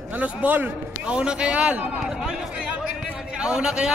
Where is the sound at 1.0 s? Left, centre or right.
Centre.